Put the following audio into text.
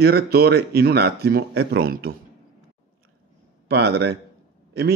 Il rettore in un attimo è pronto. Padre.